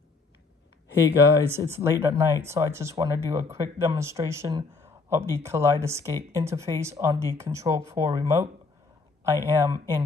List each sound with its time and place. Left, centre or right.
1.5 s speech: centre